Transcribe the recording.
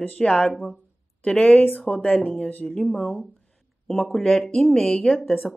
De água, 3 rodelinhas de limão, uma colher e meia dessa.